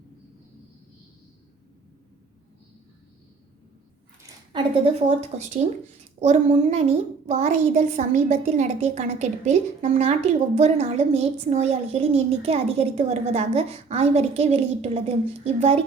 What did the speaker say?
அடுத்தது fourth question, ஒரு முன்னணி வார இதழ் சமீபத்தில் நடத்திய கணக்கெடுப்பில் நம் நாட்டில் ஒவ்வொரு நாளும் எய்ட்ஸ் நோயாளிகளின் எண்ணிக்கை அதிகரித்து வருவதாக ஆய்வறிக்கை வெளியிட்டுள்ளது. இவ்வறிக்கை.